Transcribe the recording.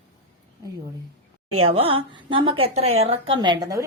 അയ്യോ, അറിയാവോ നമുക്ക് എത്ര ഇറക്കം വേണ്ടെന്ന്? ഒരു